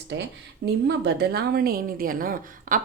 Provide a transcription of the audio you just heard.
ಅಷ್ಟೇ, ನಿಮ್ಮ ಬದಲಾವಣೆ ಏನಿದೆಯಲ್ಲ, ಆ.